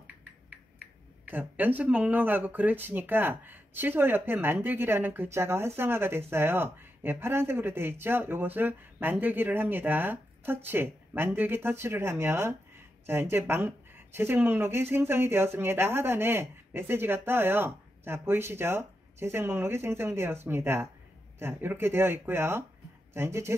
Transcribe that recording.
자, 연습 목록하고 글을 치니까 취소 옆에 만들기라는 글자가 활성화가 됐어요. 예, 파란색으로 되어 있죠. 요것을 만들기를 합니다. 터치, 만들기 터치를 하면 자, 이제 재생 목록이 생성이 되었습니다. 하단에 메시지가 떠요. 자, 보이시죠? 재생 목록이 생성되었습니다. 자, 이렇게 되어 있고요. 자, 이제